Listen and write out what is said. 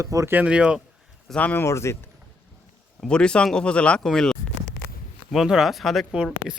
কেন্দ্রীয় জামে মসজিদ, বুড়িচং উপজেলা, কুমিল্লা। বন্ধুরা, সাদেকপুর।